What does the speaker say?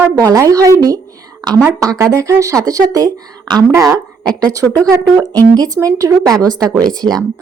আর বলাই হয়নি, আমার পাকা দেখার সাথে সাথে আমরা একটা ছোটোখাটো এঙ্গেজমেন্টেরও ব্যবস্থা করেছিলাম।